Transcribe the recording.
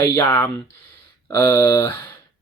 ยายาม